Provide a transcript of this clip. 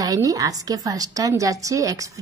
যাইনি, আজকে first time যাচ্ছি।